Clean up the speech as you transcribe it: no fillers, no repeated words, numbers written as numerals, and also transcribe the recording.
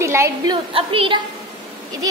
Light blue అప్పుడు ఇది.